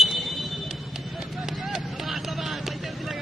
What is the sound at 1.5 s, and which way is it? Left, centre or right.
Vehicle, centre.